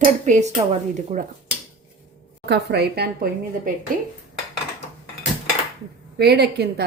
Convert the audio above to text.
Paste అవ్వాలి ఇది కూడా. ఒక ఫ్రై ప్యాన్ పొయ్యి మీద పెట్టి వేడెక్కిన